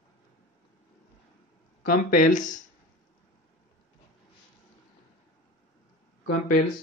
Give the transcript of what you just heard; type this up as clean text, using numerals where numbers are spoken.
Compels.